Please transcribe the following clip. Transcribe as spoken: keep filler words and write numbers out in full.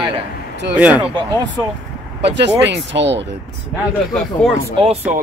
Yeah. You know, but also, but just forks, being told, it's now the, the forks also.